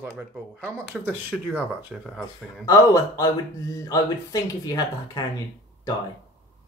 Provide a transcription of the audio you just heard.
Like Red Bull. How much of this should you have actually if it has thing in? Oh, I would think if you had the can, you'd die.